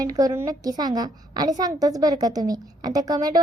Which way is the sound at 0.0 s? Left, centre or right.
Centre.